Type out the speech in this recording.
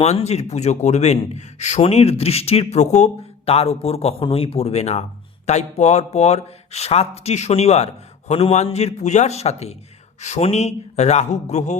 হনুমানজির পুজো করবেন, শনির দৃষ্টির প্রকোপ তার ওপর কখনোই পড়বে না। তাই পর পর 7টি শনিবার হনুমানজির পূজার সাথে শনি রাহু গ্রহ।